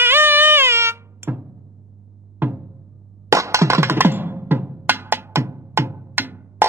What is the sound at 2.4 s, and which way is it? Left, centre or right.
Music, right.